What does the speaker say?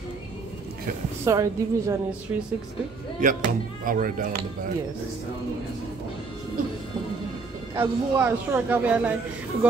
Okay. So our division is 360? Yep, I'll write it down on the back. Yes. Because we are sure, because we are like, go.